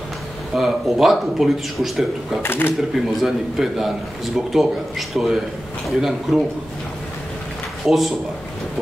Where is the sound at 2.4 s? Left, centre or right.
Left.